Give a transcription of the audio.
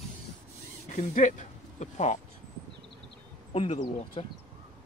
You can dip the pot under the water.